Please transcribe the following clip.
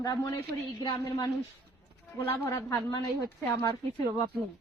আমরা মনে করি গ্রামের মানুষ গোলা ভরা ধান মানেই হচ্ছে আমার কিছুর অভাব নেই।